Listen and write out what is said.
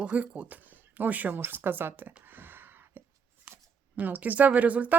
Глухий кут. Ось що я можу сказати. Ну, кінцевий результат.